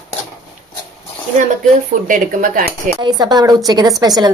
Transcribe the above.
ഇനി നമുക്ക് ഫുഡ് എടുക്കുമ്പോൾ കാണിച്ചു. അപ്പൊ നമ്മുടെ ഉച്ചക്കത്തെ സ്പെഷ്യൽ.